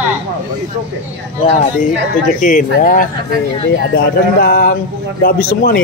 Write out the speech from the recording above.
Ya, ditunjukin ya. Ini ada rendang, udah habis semua nih.